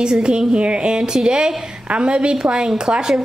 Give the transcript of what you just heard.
The King here, and today I'm going to be playing Clash of